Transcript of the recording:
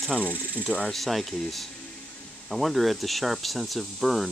Tunneled into our psyches. I wonder at the sharp sense of burn.